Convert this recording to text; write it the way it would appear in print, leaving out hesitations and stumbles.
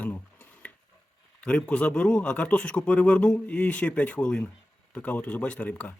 Рибку заберу, а картошечку переверну і ще 5 хвилин. Така от уже, бачите, рибка.